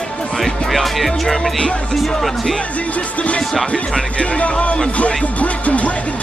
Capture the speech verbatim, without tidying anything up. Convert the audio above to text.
Alright, we out here in Germany with the Supra team. Just out here trying to get, you know, our footing.